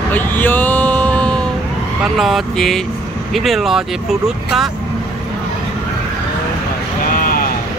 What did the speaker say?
Ôi yo, bạn nó chị, cái này lò chị phụ đút ta.